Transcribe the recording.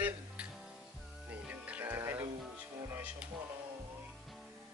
นี่นะครับ จะให้ดูโชว์หน่อยโชว์หม้อหน่อย